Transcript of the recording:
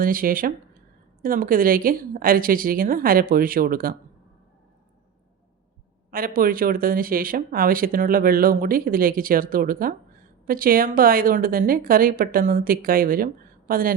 അതിനുശേഷം നമുക്കിതിലേക്ക് അരച്ച് വെച്ചിരിക്കുന്ന അരപ്പൊഴിച്ച് കൊടുക്കാം. അരപ്പൊഴിച്ച് കൊടുത്തതിന് ശേഷം ആവശ്യത്തിനുള്ള വെള്ളവും കൂടി ഇതിലേക്ക് ചേർത്ത് കൊടുക്കാം. അപ്പോൾ ചേമ്പ് ആയതുകൊണ്ട് തന്നെ കറി പെട്ടെന്ന് തിക്കായി വരും. അപ്പോൾ.